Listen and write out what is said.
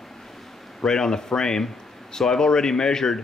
right on the frame. So I've already measured.